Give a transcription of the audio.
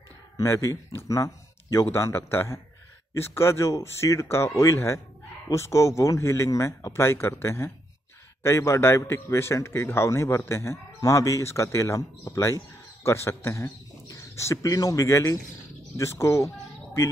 में भी अपना योगदान रखता है। इसका जो सीड का ऑयल है उसको वुंड हीलिंग में अप्लाई करते हैं। कई बार डायबिटिक पेशेंट के घाव नहीं भरते हैं, वहाँ भी इसका तेल हम अप्लाई कर सकते हैं। स्प्लीनोमेगाली, जिसको